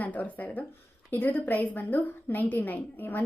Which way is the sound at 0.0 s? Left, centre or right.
Left.